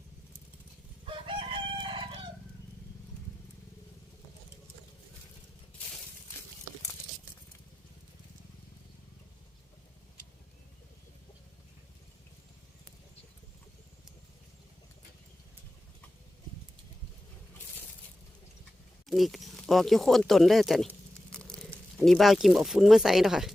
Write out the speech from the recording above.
นี่ออกอยู่โคนต้นเลยจ้ะนี่ อันนี้บ่าวจิมเอาฝุ่นมาใส่เนาะค่ะ